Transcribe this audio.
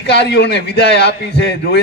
અધિકારીઓને વિદાય આપી છે. જોયા.